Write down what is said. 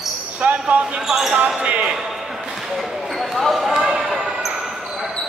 雙方天包三次。